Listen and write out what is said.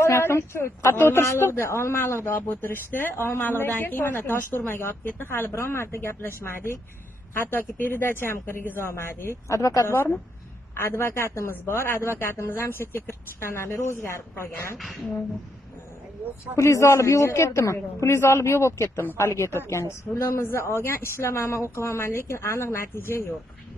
Qayerda o'tirishdi? Olmaliqda olib o'tirishdi. Olmaliqdan keyin mana Toshturmaga olib ketdi. Hali biron marta gaplashmadik. Hattoki передача ham kirgizolmadik. Advokat bormi? Advokatimiz bor. Advokatimiz ham shu yerga kirib chiqqandan beri o'zgarib qolgan. Pulingizni olib yo'q bo'lib ketdimi? Pulingizni olib yo'q bo'lib ketdimi? Haligi aytayotganingiz. Pulimizni olgan, ishlamaman, o'qimaman, lekin aniq natija yo'q.